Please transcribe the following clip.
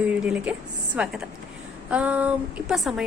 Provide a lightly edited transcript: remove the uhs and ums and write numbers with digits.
വീഡിയോയിലേക്ക് സ്വാഗതം. ഇപ്പോൾ സമയം